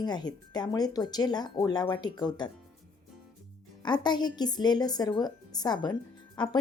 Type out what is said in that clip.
आहेत, त्यामुळे त्वचेला ओलावा टिकवतात. आता हे किसलेलं सर्व साबण आपण